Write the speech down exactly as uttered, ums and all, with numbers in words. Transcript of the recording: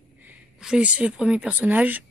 Vous choisissez le premier personnage.